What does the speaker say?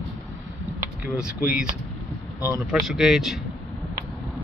Give it a squeeze on the pressure gauge.